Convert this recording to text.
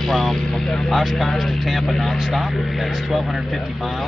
From Oshkosh to Tampa nonstop. That's 1,250 miles.